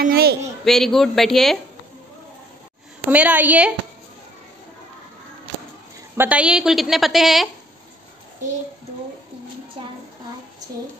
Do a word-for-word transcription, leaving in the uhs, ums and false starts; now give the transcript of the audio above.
Very good, बैठिए। मेरा आइए, बताइए कुल कितने पत्ते हैं? एक, दो, तीन, चार, पाँच, छः।